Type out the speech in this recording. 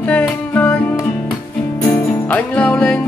Tên anh lao lên.